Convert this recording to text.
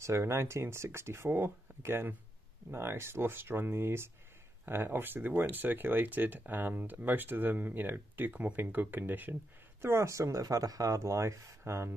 So 1964, again, nice lustre on these. Obviously they weren't circulated, and most of them, you know, do come up in good condition. There are some that have had a hard life and